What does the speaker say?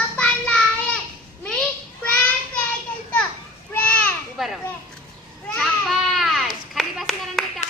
पाडला आहे. मी क्वॅ क्वॅ केलतो. क्वॅ. उभा राहा. शाबाश. खाली बसणाऱ्यांनी.